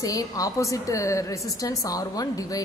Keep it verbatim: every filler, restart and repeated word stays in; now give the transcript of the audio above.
Same opposite resistance R one divide.